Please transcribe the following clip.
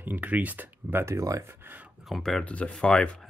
Increased battery life compared to the 5.